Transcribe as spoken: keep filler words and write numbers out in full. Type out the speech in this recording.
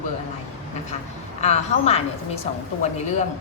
เบอร์อะไรนะคะอ่าเฮ้าหมาเนี่ยจะมี สอง ตัวในเรื่อง